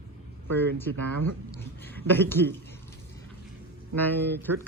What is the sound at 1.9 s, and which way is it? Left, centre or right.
Speech, centre.